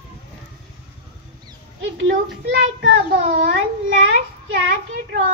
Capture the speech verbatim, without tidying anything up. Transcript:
It looks like a ball. Let's check it.